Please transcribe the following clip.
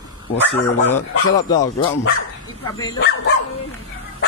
What's your that? Shut up, dog. What happened? You probably look.